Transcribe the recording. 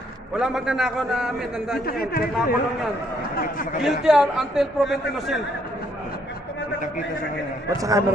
Wala magnanakaw na amin, tandaan niyo yan. Nakakulong yan. Guilty until proven innocent. Kita-kita sa kanila. Ba't sa camera?